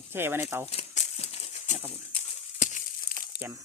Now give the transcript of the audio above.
แช่ไว้ในเตา นะครับผม แจ่ม